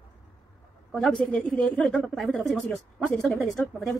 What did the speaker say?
Because they say if they drop paper every time, they not serious. Once they disturb them, they disturb every.